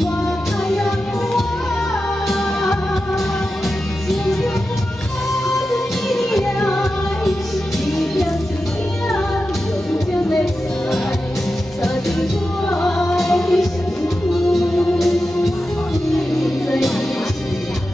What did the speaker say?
我爱我，情